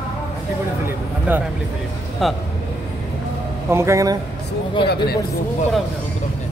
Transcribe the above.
അടിപൊളി ഫിലിം, നല്ല family film. ആ, നമുക്കെങ്ങനെ? സൂപ്പർ.